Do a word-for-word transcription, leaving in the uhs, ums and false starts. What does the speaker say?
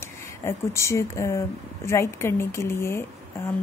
कुछ राइट करने के लिए हम।